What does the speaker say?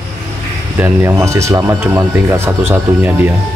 Dan yang masih selamat cuma tinggal satu-satunya dia.